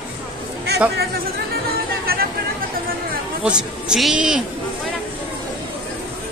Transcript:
Pero nosotros no nos van a dejar afuera para tomar la foto. Pues sí. Afuera.